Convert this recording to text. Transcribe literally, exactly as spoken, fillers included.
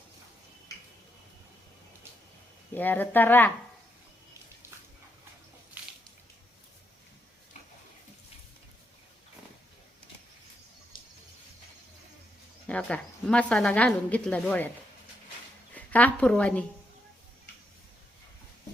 यार तरा. हो का, मसाला घालून घेतला डोळ्यात हा पूर्वानी.